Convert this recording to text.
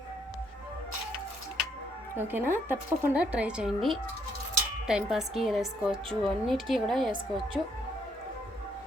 ఓకేనా? తప్పకుండా ట్రై చేయండి. టైంపాస్కి వేసుకోవచ్చు, అన్నిటికీ కూడా వేసుకోవచ్చు.